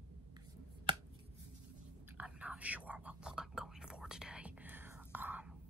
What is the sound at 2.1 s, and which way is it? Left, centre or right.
Whispering, centre.